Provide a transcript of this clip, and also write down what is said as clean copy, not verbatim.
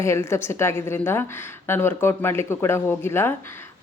Health upset ಆಗಿದ್ದರಿಂದ ನಾನು workout ಮಾಡಲಿಕ್ಕೂ ಕೂಡ ಹೋಗಿಲ್ಲ.